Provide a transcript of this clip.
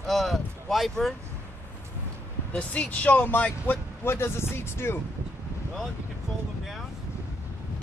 Wiper. The seats, show 'em, Mike. What does the seats do? Well, you can fold them down.